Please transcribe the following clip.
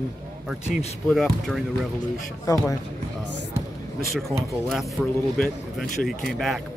Our team split up during the revolution. Okay. Mr. Cojuangco left for a little bit. Eventually he came back.